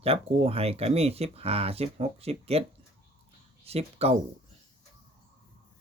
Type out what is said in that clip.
จับคู่ให้ก็มี15 16 17 19